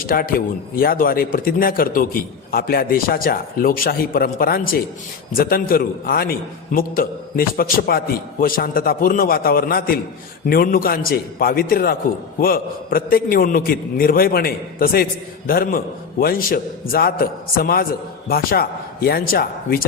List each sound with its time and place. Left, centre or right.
0.0 s speech: left